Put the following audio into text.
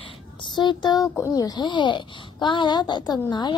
Suy tư của nhiều thế hệ. Có ai đó đã từng nói.